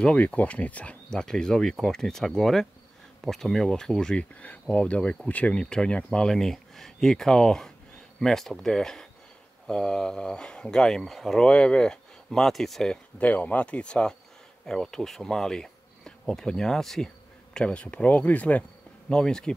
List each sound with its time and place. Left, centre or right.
0.0 s speech: centre
13.2 s speech: centre